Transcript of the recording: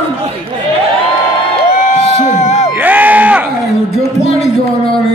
Shit. Yeah! Good party going on.